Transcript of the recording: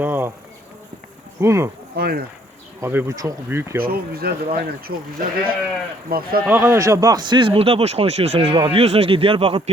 Ha. Bu mu? Aynen. Abi bu çok büyük ya. Çok güzeldir aynen, çok güzeldir. Maksat Arkadaşlar bak, siz burada boş konuşuyorsunuz bak. Diyorsunuz ki Diyarbakır.